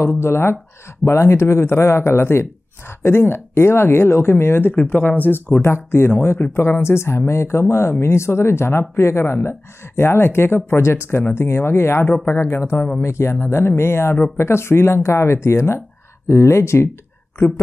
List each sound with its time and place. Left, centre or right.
0.0 s speech: left
4.8 s speech: left
5.6 s speech: left
13.0 s speech: left